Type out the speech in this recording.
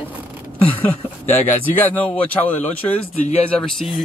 Yeah, guys, you guys know what Chavo del Ocho is? Did you guys ever see